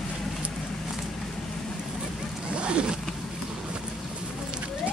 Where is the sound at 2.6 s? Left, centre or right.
Right.